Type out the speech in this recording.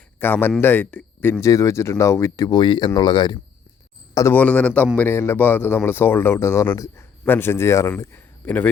കമന്റായിട്ട് പിൻ ചെയ്ത് വെച്ചിട്ടുണ്ടാവും വിറ്റ് പോയി എന്നുള്ള കാര്യം. അതുപോലെ തന്നെ തമ്പനയിലെ ഭാഗത്ത് നമ്മൾ സോൾഡ് ഔട്ട് എന്ന് പറഞ്ഞിട്ട് മെൻഷൻ ചെയ്യാറുണ്ട്. പിന്നെ.